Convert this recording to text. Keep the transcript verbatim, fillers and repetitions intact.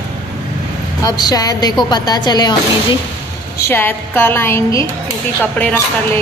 अब शायद देखो पता चले मम्मी जी शायद कल आएंगी, क्योंकि कपड़े रख कर ले।